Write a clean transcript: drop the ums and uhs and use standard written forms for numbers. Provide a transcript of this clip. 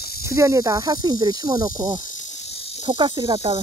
주변에다 하수인들을 심어놓고 독가스를 갖다.